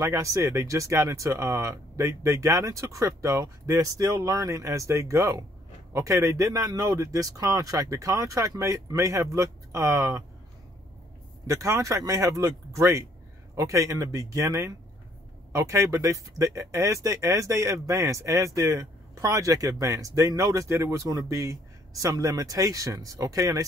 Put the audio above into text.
Like I said, they just got into they got into crypto. They're still learning as they go. Okay, they did not know that this contract, the contract may have looked great, okay, in the beginning, okay, but they as they advanced, as their project advanced, they noticed that it was going to be some limitations, okay, and they